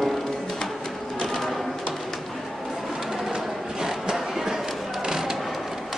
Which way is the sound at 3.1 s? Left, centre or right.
Right.